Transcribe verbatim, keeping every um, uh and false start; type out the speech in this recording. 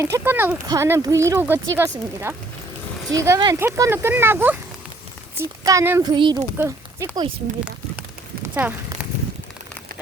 태권도 가는 브이로그 찍었습니다. 지금은 태권도 끝나고 집 가는 브이로그 찍고 있습니다. 자.